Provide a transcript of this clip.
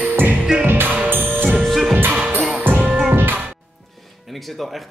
En ik zit al echt